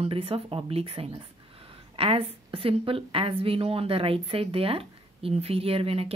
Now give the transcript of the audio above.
Boundaries of oblique sinus. As simple as we know, on the right side they are inferior vena.